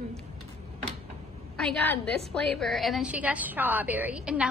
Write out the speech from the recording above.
I got this flavor, and then she got strawberry, and now